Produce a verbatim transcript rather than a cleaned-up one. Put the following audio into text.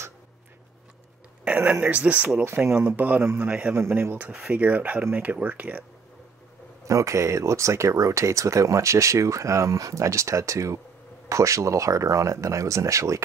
And then there's this little thing on the bottom that I haven't been able to figure out how to make it work yet. Okay, it looks like it rotates without much issue. Um, I just had to push a little harder on it than I was initially